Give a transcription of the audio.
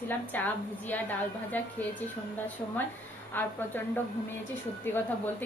চা ভুজিয়া ডাল ভাজা খেয়েছি সন্ধ্যার সময়, আর প্রচন্ড ঘুমিয়েছি সত্যি কথা বলতে।